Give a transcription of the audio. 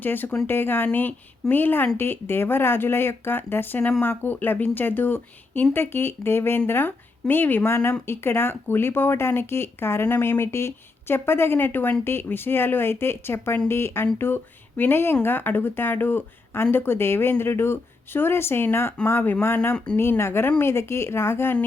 చేసుకుంటే గాని మీలాంటి దేవరాజుల యొక్క దర్శనం మాకు లభించదు. ఇంతకీ దేవేంద్ర, మీ విమానం ఇక్కడ కూలిపోవటానికి కారణమేమిటి? చెప్పదగినటువంటి విషయాలు అయితే చెప్పండి అంటూ వినయంగా అడుగుతాడు. అందుకు దేవేంద్రుడు, శూరసేన, మా విమానం నీ నగరం మీదకి రాగానే.